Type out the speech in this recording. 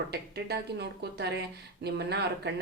Protected ಆಗಿ ನೋಡ್ಕೋತಾರೆ ನಿಮ್ಮನ್ನು. ಅವರ ಕಣ್ಣ.